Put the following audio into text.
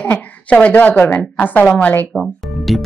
সবাই দোয়া করবেন। আসসালামু আলাইকুম।